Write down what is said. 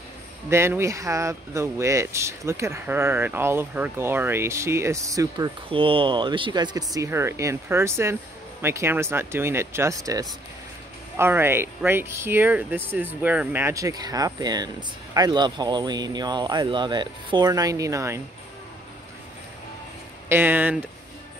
Then we have the witch. Look at her and all of her glory. She is super cool. I wish you guys could see her in person. My camera's not doing it justice. All right, right here, this is where magic happens. I love Halloween, y'all. I love it. $4.99. And